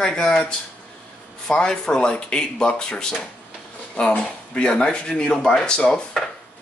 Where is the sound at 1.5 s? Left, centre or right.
Centre.